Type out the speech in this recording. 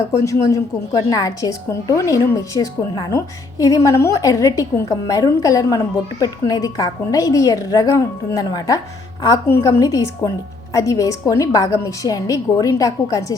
కొంచెం కొంచెం కుంకుమని యాడ్ చేసుకుంటూ నేను మిక్స్ చేసుకుంటున్నాను. ఇది మనము ఎర్రటి కుంకుమ, మెరూన్ కలర్ మనం బొట్టు పెట్టుకునేది కాకుండా ఇది ఎర్రగా ఉంటుందన్నమాట. ఆ కుంకుమని తీసుకోండి, అది వేసుకొని బాగా మిక్స్ చేయండి. గోరింటాకు.